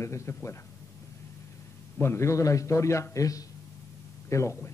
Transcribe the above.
Es desde fuera. Bueno, digo que la historia es elocuente.